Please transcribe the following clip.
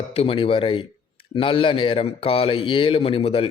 10 மணி வரை. நல்ல நேரம் காலை 7 மணி முதல்.